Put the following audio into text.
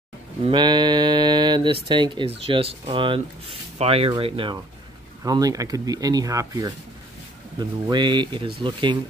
Man, this tank is just on fire right now. I don't think I could be any happier than the way it is looking.